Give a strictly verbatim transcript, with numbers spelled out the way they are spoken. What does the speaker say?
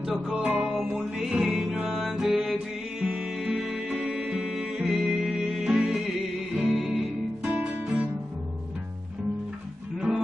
Como un niño ante ti. No.